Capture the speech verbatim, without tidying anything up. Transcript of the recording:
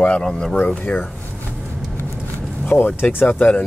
Out on the road here. Oh, it takes out that